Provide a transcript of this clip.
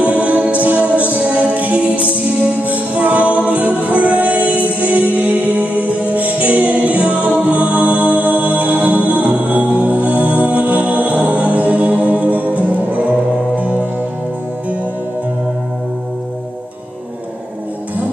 Touch that keeps you from the crazy in your mind.